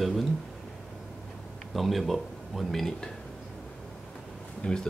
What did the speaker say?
7, normally about 1 minute. And with the